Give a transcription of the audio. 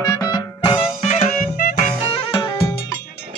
(no speech)